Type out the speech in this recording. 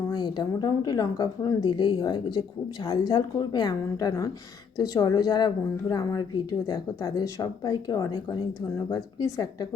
নয়, এটা মোটামুটি লঙ্কা ফোড়ন দিলেই হয়, যে খুব ঝাল ঝাল করবে এমনটা নয়। তো চলো, যারা বন্ধুরা আমার ভিডিও দেখো তাদের সবাইকে অনেক অনেক ধন্যবাদ। প্লিজ একটা।